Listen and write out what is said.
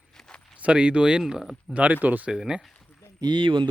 Sir, ಇದು ಏನು ದಾರಿ ತೋರಿಸ್ತಾ ಇದ್ದೀನಿ ಈ ಒಂದು.